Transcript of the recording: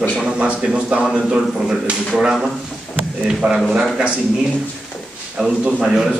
Personas más que no estaban dentro del programa, para lograr casi 1000 adultos mayores.